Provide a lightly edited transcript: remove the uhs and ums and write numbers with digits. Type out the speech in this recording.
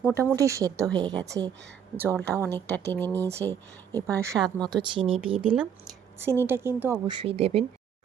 মোটামুটি সেদ্ধ হয়ে গেছে, জলটা অনেকটা টেনে নিয়েছে। এবার স্বাদ মতো চিনি দিয়ে দিলাম। চিনিটা কিন্তু অবশ্যই দেবেন।